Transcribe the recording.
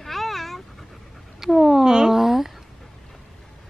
Aww.